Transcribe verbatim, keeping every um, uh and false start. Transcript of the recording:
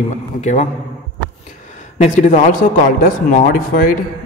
ஓகேவா? Next, it is also called as modified.